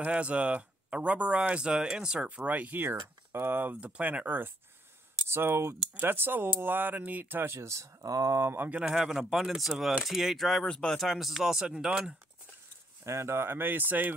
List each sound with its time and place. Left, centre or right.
0.0 s speech: right
2.2 s speech: right
5.3 s speech: right
7.5 s speech: right
8.0 s speech: right
8.4 s speech: right
8.8 s speech: centre
10.6 s speech: centre
11.0 s speech: centre
13.0 s speech: right